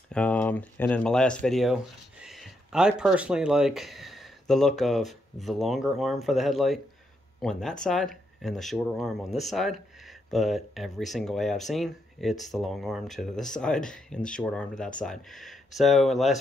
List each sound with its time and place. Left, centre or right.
0.1 s speech: centre